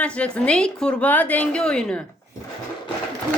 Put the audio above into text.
Açacaksın. Ne? Kurbağa denge oyunu.